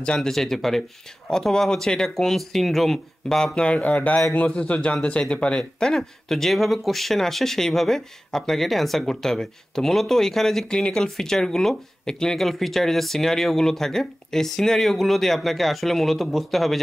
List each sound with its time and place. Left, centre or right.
0.0 s a man's voice: centre